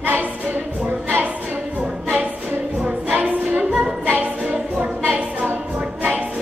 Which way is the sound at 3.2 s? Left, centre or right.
Right.